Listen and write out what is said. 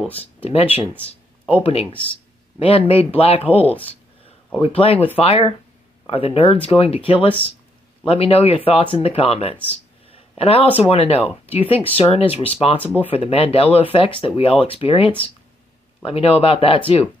Dimensions, openings, man-made black holes. Are we playing with fire? Are the nerds going to kill us? Let me know your thoughts in the comments. And I also want to know, do you think CERN is responsible for the Mandela effects that we all experience? Let me know about that too.